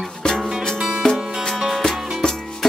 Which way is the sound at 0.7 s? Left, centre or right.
Centre.